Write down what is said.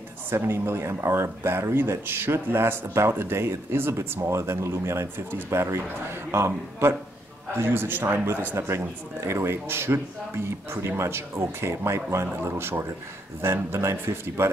70 milliamp hour battery that should last about a day. It is a bit smaller than the Lumia 950's battery, but the usage time with the Snapdragon 808 should be pretty much okay. It might run a little shorter than the 950, but